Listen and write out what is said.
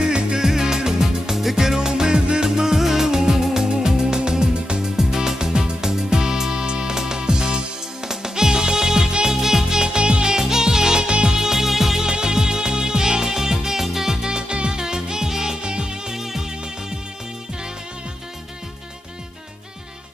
Quero, mes irmãos.